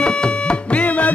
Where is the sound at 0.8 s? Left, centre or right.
Left.